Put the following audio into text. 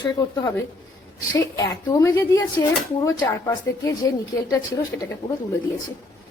করতে হবে। সে এত মেজে দিয়েছে, পুরো চারপাশ থেকে যে নিকেলটা ছিল সেটাকে পুরো তুলে দিয়েছে।